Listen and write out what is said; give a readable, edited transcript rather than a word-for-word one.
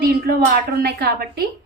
దీంట్లో వాటర్ ఉన్నాయి కాబట్టి.